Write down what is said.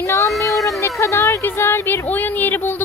İnanmıyorum, ne kadar güzel bir oyun yeri bulduk.